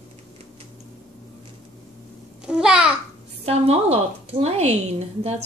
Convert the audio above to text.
Samolot, plane. That's